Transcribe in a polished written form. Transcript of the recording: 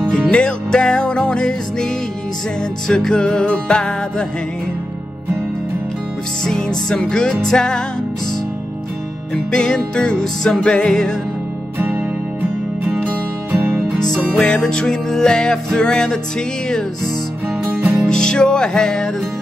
He knelt down on his knees and took her by the hand. We've seen some good times and been through some bad. Somewhere between the laughter and the tears, we sure had a